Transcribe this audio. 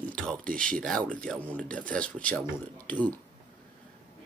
Talk this shit out if y'all want to, if that's what y'all want to do.